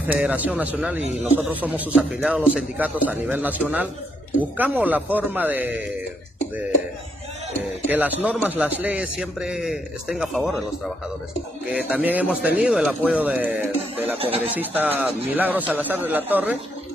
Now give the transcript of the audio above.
Federación Nacional, y nosotros somos sus afiliados, los sindicatos a nivel nacional, buscamos la forma de que las normas, las leyes siempre estén a favor de los trabajadores. Que también hemos tenido el apoyo de la congresista Milagro Salazar de la Torre.